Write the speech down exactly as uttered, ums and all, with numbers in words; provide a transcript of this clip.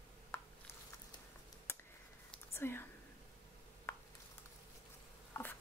So yeah. Of